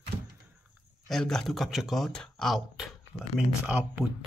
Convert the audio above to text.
Elgato capture card out. That means output.